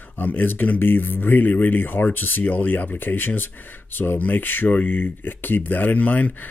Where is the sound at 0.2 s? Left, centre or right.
Left.